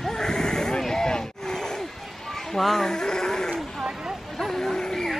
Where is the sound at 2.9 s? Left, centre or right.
Centre.